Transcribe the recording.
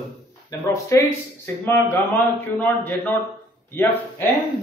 Number of states, sigma, gamma, Q naught, Z naught, F, and